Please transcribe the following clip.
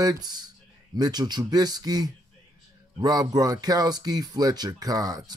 Mitchell Trubisky, Rob Gronkowski, Fletcher Cox.